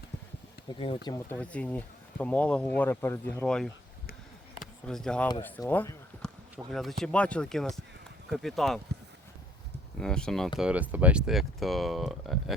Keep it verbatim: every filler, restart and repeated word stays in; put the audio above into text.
Як він оті мотиваційні промови говорить перед ігрою. Роздягалося. О, щоб глядачі бачили, який у нас капітан. Ну, шановне товариство, бачите, як то.